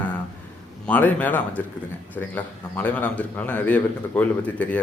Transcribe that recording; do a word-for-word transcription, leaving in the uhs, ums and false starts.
மலை மேலே அமைஞ்சிருக்குதுங்க. சரிங்களா? இந்த மலை மேலே அமைஞ்சிருக்கனால நிறைய பேருக்கு இந்த கோயிலை பற்றி தெரியாது.